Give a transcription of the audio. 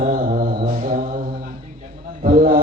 พลา